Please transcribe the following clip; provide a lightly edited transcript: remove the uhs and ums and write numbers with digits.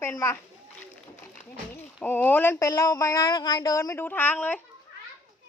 เป็นปะ โอ้เล่นเป็นแล้วไปไงไงเดินไม่ดูทางเลย